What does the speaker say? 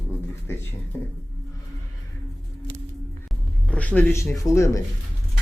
Втечі. Пройшли лічні хвилини.